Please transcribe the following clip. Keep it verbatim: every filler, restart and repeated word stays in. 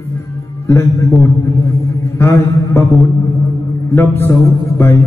Lên một, hai, ba, bốn, năm, sáu, bảy.